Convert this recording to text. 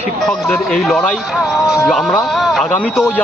শিক্ষকদের এই লড়াই আমরা আগামীতেও।